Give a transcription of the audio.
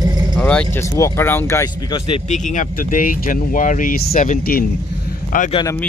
Alright, just walk around, guys, because they're picking up today, January 17. I'm gonna miss.